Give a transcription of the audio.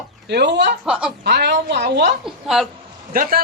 એવું હો? હા. હા, હું આવું હો. હા. જતા.